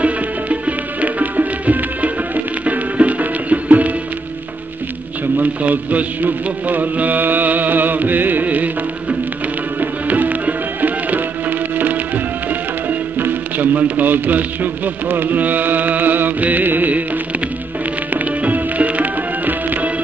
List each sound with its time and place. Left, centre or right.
0.0 s music: right
5.4 s a man's voice: right
9.8 s music: right
13.2 s a man's voice: right
18.1 s music: right